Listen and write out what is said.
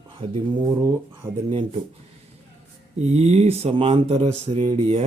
13, 18. ಈ ಸಮಾಂತರ ಶ್ರೇಣಿಯ.